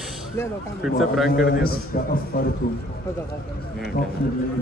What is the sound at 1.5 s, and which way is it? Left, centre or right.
Speech, left.